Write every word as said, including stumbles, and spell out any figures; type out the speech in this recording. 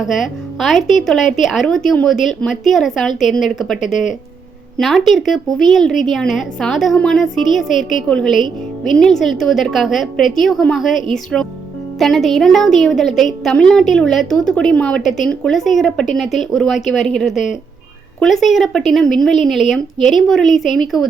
ஆயிரத்தி தொள்ளாயிரத்தி அறுபத்தி ஒம்போதில் மத்திய அரசால் தேர்ந்தெடுக்கப்பட்டது. நாட்டிற்கு புவியியல் ரீதியான சாதகமான சிறிய செயற்கைக்கோள்களை விண்ணில் செலுத்துவதற்காக பிரத்யேகமாக இஸ்ரோ தனது இரண்டாவது ஏவுதளத்தை தமிழ்நாட்டில் உள்ள தூத்துக்குடி மாவட்டத்தின் குலசேகரப்பட்டினத்தில் உருவாக்கி வருகிறது. குலசேகரப்பட்டினம் விண்வெளி நிலையம் எரிபொருளை சேமிக்க.